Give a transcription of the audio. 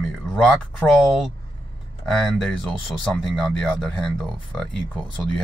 Rock crawl, and there is also something on the other hand of eco. So you